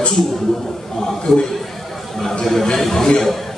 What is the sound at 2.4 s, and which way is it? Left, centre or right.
Speech, centre.